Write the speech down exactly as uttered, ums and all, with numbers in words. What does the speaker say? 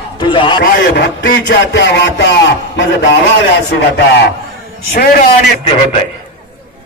तुझा काय भक्तीच्या त्या वाता मज दावाव्या सुवाता शूर आणि ते होत आहे.